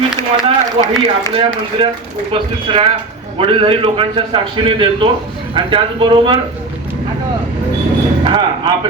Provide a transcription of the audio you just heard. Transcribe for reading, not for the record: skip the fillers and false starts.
मी तुम्हाला वाही आपल्या मंदिरात उपस्थित सगळ्या वडीलधारी लोकांच्या साक्षीने देतो आणि त्याचबरोबर हा.